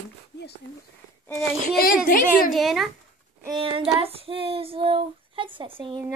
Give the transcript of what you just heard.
Yes, I was. And then here's his bandana, and that's his little headset thing.